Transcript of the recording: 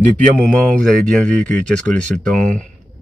Depuis un moment, vous avez bien vu que Tiesco le Sultan